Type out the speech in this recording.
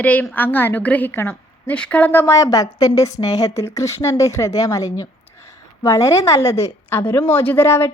അവരെയും അങ്ങ് അനുഗ്രഹിക്കണം. നിഷ്കളങ്കമായ ഭക്തന്റെ സ്നേഹത്തിൽ കൃഷ്ണന്റെ ഹൃദയമലിഞ്ഞു. വളരെ നല്ലത്. അവരും മോചിതരാവട്ടെ.